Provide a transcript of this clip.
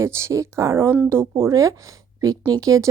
কারণ দুপুরে পিকনিকে।